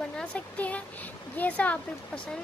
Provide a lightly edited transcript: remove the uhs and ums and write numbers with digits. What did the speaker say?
बना सकते हैं जैसा आप पसंद।